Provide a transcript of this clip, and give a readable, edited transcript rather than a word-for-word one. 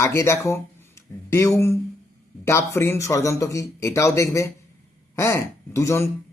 আগে দেখো ডিউম ডাফরিন ষড়যন্ত্র কি, এটাও দেখবে। হ্যাঁ, দুজন।